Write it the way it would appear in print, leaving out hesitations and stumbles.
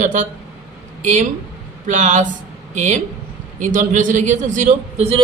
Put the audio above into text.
অর্থাৎ M plus M into velocity কী হচ্ছে? Zero. তো জিরো।